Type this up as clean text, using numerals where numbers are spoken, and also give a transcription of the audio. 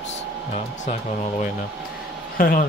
No, it's not going all the way now. I don't.